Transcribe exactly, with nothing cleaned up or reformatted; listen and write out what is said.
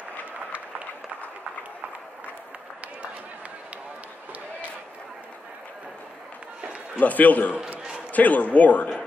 Left fielder, Taylor Ward.